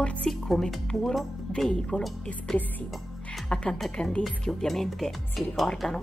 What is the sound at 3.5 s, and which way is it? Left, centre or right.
Speech, left.